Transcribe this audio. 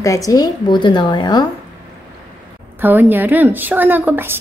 까지 모두 넣어요. 더운 여름 시원하고 맛있게.